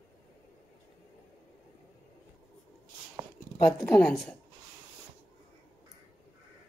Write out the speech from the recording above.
10க்கான answer.